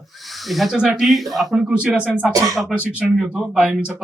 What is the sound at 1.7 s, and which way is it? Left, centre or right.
A man's voice, centre.